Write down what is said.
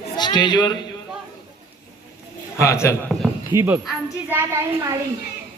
स्टेजवर. हा, चल, ही बघ. आमची जात आहे माळी.